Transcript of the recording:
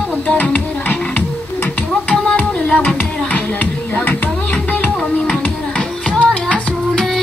Guantanamera. Llevo camarones la guantera. La mi gente a mi manera. Flores azules.